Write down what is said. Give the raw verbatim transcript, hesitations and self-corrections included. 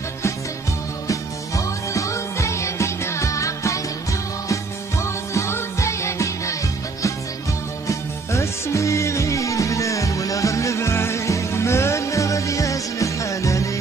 اسمي غير بلال ولا غير البعيد، ما غادي يزن الحالاني.